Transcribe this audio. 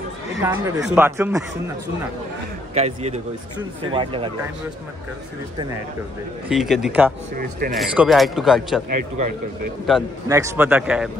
एक काम कर दे, बाथरूम में। सुनना, सुनना। गाइस ये देखो, इससे वाट लगा दिया। टाइम वेस्ट मत कर, सीरीज 10 ऐड कर दे। ठीक है, दिखा। Series 10 add. इसको भी add to cart, चल। Add to cart कर दे। डन। नेक्स्ट पता क्या है?